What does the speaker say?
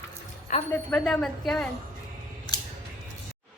આપણે તો બદામ જ કહેવાય ને.